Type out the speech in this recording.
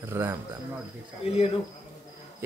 Ram Ram.